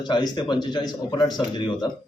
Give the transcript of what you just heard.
40 ते 45 open heart surgery होतात.